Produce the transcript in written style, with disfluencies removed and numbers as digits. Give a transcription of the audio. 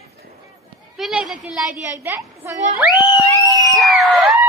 फिर एक चिल्लाई दिया।